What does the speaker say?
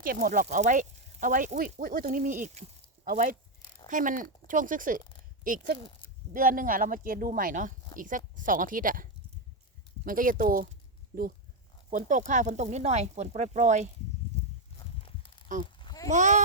เก็บหมดหรอกเอาไว้ เอาไว้ อุ้ยอุ้ยอุ้ยตรงนี้มีอีก เอาไว้ ให้มันช่วงซึกสึอีกสักเดือนหนึ่งอ่ะเรามาเก็บดูใหม่เนาะอีกสัก2 อาทิตย์อ่ะ มันก็จะโตดู ฝนตกค่ะ ฝนตกนิดหน่อย ฝนโปรยๆเอามอ